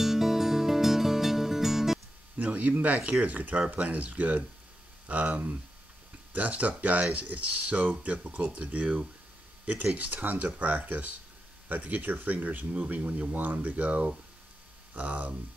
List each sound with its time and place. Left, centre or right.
0.0 s music: centre
2.3 s a sound: right
3.0 s speech: right
3.3 s speech: right